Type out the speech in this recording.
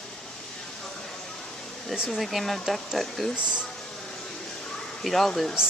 This was a game of duck, duck, goose. We'd all lose.